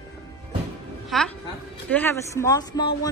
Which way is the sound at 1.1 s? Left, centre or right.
Centre.